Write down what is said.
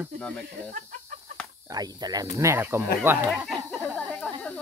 No me crees. Ay, te la mera como goza.